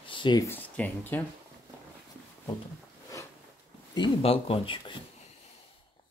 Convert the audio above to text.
Сейф в стенке. Вот он. И балкончик.